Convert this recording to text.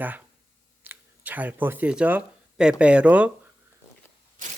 잘 보시죠? 빼빼로.